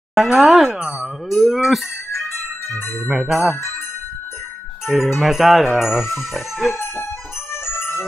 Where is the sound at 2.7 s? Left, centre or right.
Left.